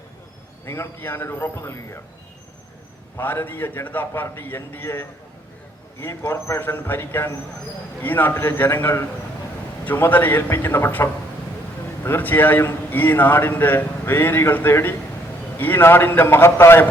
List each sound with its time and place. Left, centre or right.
0.6 s a man's voice: left
3.2 s a man's voice: left
6.6 s a man's voice: left